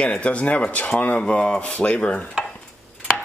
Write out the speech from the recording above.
Again, it doesn't have a ton of flavor.